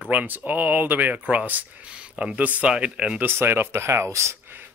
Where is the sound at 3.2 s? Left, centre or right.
Right.